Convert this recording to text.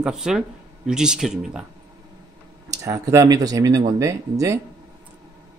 값을 유지시켜 줍니다. 자, 그 다음에 더 재밌는 건데 이제.